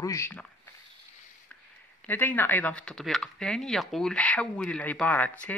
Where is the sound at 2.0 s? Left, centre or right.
Centre.